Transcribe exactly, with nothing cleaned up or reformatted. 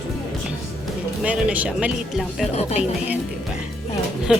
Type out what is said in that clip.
Meron na siya. Maliit lang, pero okay na yan, di ba?